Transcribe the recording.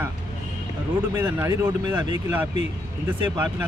Road మీద, నడి road మీద వెహికల్ ఆపి ఇంతసేపు ఆపిన.